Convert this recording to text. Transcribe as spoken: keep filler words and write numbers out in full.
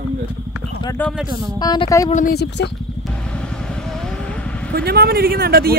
Bread omelette വന്നോ? ആ, എന്റെ കൈ പൊള്ളുന്ന ചേച്ചി പിടിച്ചേ. കുഞ്ഞുമാമൻ ഇരിക്കുന്നുണ്ടോ? തീ.